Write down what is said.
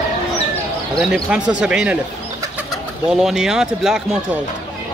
هذني ب 75,000 بولونيات black mottled.